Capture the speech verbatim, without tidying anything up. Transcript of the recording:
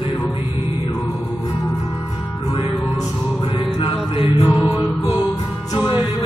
Mío. Luego sobre Tlatelolco llueve.